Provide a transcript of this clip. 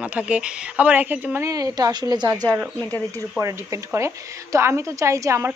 থাকে, আবার এক একজন, মানে এটা আসলে যার যার মেন্টালিটির উপরে ডিপেন্ড করে। তো আমি তো চাই যে আমার।